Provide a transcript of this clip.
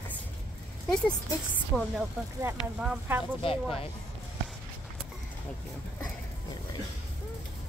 There's a Stitch School notebook that my mom probably wants. Thank you. Wait.